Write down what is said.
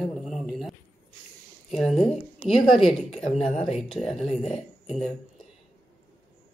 கொடுக்கணும் அப்படின்னா இது வந்து யூகாரியாட்டிக் அப்படின்னா தான் ரைட்டு. அதனால் இதை இந்த.